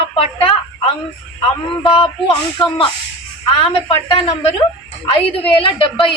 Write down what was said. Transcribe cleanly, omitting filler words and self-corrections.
పట్టా అంబాపు అంకమ్మ, ఆమె పట్టా నంబరు 5070.